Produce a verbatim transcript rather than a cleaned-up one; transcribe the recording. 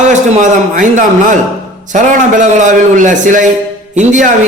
August மாதம் ஐந்தாம் நாள் சரவண பெலகோலாவில் உள்ள சிலை இந்தியாவின்.